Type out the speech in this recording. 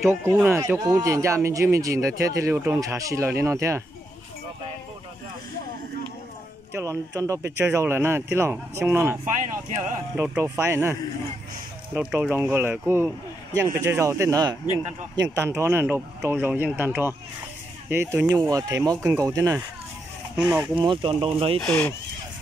Chỗ cũ nè, chỗ cũ thì ra mình chứ mình chỉ được thế thì lưu trong trả xí lời lên nó thế. Cho lòng trong đó bị chơi rau là nè, tí lòng xong nó nè. Đâu trâu phai nè. Đâu trâu rong gọi là cúยังไปchơi rau thế nè, nhưng tan cho nè, đâu trâu rongยังtan cho. Vậy tôi nhu thể máu cưng cầu thế này. Nó cũng muốn chọn đâu đấy tôi.